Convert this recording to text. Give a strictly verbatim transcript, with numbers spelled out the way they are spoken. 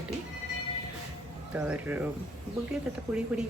तर बघूयात आता पुढे पुढे.